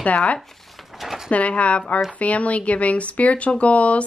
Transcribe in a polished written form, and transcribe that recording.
that. Then I have our family giving spiritual goals.